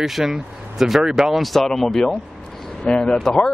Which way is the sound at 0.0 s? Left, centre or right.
Centre.